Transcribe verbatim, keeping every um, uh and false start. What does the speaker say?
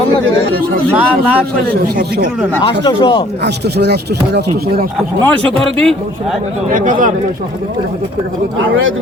না না আটশো আটশো আটশো আটশো আটশো। নয়শো ধরে দি। হাজার টাকা, হাজার টাকা, হাজার টাকা।